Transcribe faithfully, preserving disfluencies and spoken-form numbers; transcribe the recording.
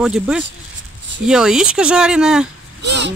Вроде бы ела яичко жареное.